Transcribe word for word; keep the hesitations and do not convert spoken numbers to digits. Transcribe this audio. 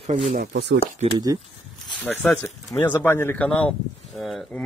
Фомина по ссылке впереди. Да, кстати, мне забанили канал. Э, у